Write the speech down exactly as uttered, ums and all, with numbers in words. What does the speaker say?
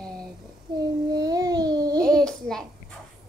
It's like.